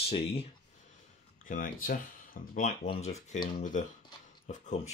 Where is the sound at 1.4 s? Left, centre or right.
Left.